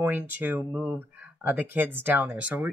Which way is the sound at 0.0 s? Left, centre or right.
Right.